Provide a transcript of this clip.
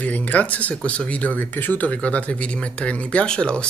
Vi ringrazio, se questo video vi è piaciuto ricordatevi di mettere il mi piace, la vostra